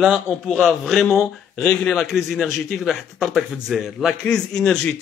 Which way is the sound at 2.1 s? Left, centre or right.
Centre.